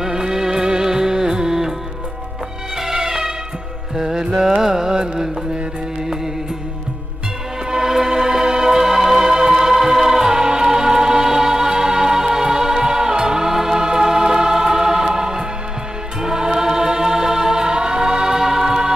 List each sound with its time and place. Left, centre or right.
0.0 s music: centre
2.8 s music: centre
7.7 s music: centre
16.2 s choir: right